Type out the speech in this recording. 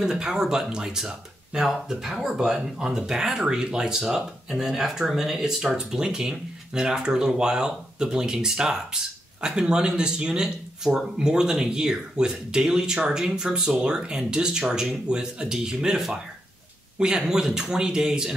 The power button lights up. Now, the power button on the battery lights up, and then after a minute it starts blinking, and then after a little while, the blinking stops. I've been running this unit for more than a year with daily charging from solar and discharging with a dehumidifier. We had more than 20 days in